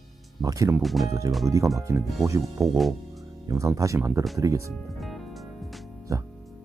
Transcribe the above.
막히는 부분에서 제가 어디가 막히는지 보고 영상 다시 만들어 드리겠습니다. 자.